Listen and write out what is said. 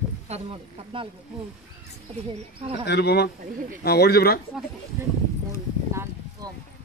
13, 14, 15, 16. ఒకటి చెప్పురా. 1, 2, 3, 4.